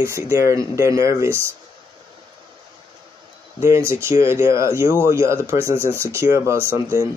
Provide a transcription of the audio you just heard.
They're nervous. They're insecure. You or your other person's insecure about something.